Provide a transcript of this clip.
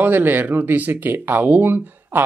De leer nos dice que aún